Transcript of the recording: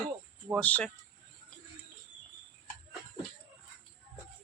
বসে।